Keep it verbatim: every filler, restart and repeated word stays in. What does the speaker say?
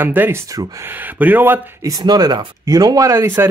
And that is true. But you know what? It's not enough. You know what I decided?